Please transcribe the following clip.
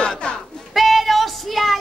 Pero si.